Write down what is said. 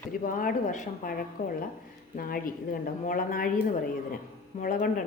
ഒരുപാട് വർഷം പഴക്കമുള്ള നാഴി. ഇത് കണ്ടോ, മുളനാഴി എന്ന് പറയും ഇതിന്. മുള കൊണ്ട്.